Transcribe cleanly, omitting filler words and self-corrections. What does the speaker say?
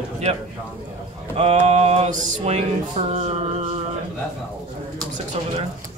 Yep. Swing for 6 over there.